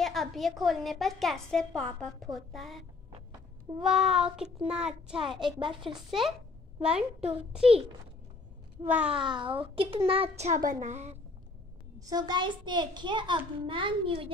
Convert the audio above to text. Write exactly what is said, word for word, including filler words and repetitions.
अब ये खोलने पर कैसे पॉपअप होता है। वाह, कितना अच्छा है। एक बार फिर से, one two three. वाह, कितना अच्छा बना है। सो गाइस देखिए, अब मैं न्यू।